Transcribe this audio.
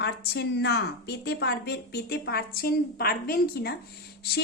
পারছেন না, পেতে পারবেন কি না।